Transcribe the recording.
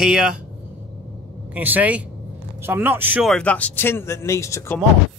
Here, can you see? So I'm not sure if that's tint that needs to come off.